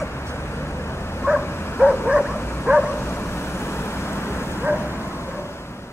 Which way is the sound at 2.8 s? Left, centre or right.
Left.